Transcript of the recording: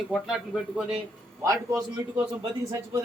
కొట్లాట్లు పెట్టుకొని వాటి కోసం వీటి కోసం బతికి చచ్చిపోతే.